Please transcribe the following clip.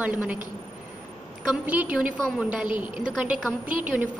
వాళ్ళు మనకి complete uniform ఉండాలి, ఎందుకంటే కంప్లీట్ యూనిఫామ్.